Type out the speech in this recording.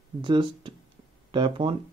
Just tap on.